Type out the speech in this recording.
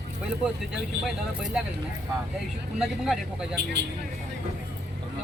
बैल पळतो, ज्या दिवशी बैलाला बैल लागेल ना, त्या दिवशी कुणाची पण गाडी ठोकायची आम्ही.